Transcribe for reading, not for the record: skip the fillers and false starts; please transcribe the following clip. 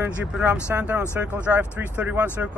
Jeep and Ram Center on Circle Drive, 331 Circle.